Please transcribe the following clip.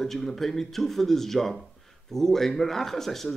That you're going to pay me two for this job. For who Eimer Achas? I says.